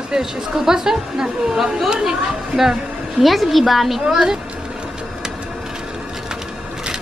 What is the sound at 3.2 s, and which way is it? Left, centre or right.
Speech, centre.